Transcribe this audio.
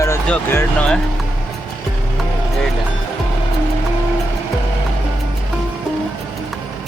જો ઘેડનો હે એટલે.